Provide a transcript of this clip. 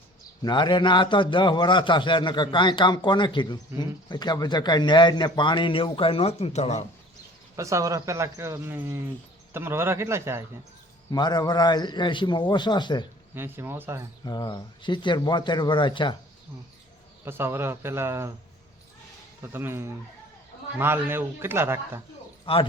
ના રે ના, આ તો 10 વરસ થશે, નકર કાંઈ કામ કોને કીધું? એટલા બધા કાંઈ ન્યાય ને પાણી ને એવું કાંઈ નહોતું તળાવ. 50 વર્ષ પહેલા તમારા વરસ કેટલા છે? મારા વરા 80માં ઓછા છે. 80માં ઓછા છે? હા, 70-72 વરા છે. 50 વર્ષ પહેલા તો તમે માલ ને એવું કેટલા રાખતા? 8.